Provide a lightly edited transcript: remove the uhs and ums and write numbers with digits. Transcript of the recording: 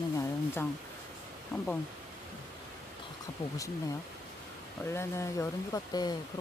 야영장 한번 다 가보고 싶네요. 원래는 여름 휴가 때.